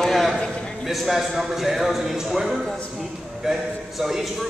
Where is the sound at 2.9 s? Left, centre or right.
Centre.